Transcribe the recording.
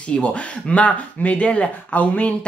Ma Medel aumenta.